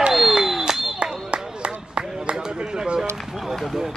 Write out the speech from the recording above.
Have a good trip out.